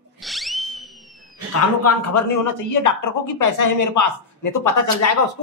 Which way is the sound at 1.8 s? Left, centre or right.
Left.